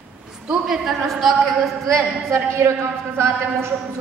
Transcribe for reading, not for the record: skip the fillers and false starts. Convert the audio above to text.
Підступний та жорстокий Листвин, цар Ірод вам сказати мушу.